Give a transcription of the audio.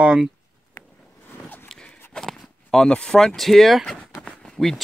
On the front here, we